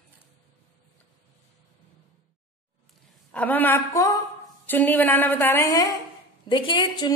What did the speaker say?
अब हम आपको चुन्नी बनाना बता रहे हैं। देखिए, चुन्नी।